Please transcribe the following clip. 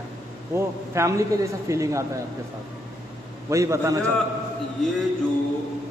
वो फैमिली के जैसा फीलिंग आता है आपके साथ, वही बताना चाहता हूँ। ये जो।